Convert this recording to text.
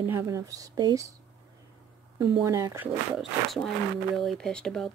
Didn't have enough space. And one actually posted, so I'm really pissed about